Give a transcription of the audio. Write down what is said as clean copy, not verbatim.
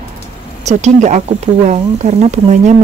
Jadi nggak aku buang karena bunganya.